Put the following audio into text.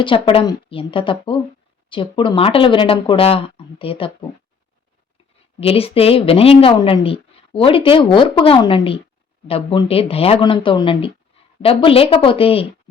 చెప్పడం ఎంత తప్పు, చెప్పుడు మాటలు వినడం కూడా అంతే తప్పు. గెలిస్తే వినయంగా ఉండండి, ఓడితే ఓర్పుగా ఉండండి. డబ్బుంటే దయాగుణంతో ఉండండి, డబ్బు లేకపోతే.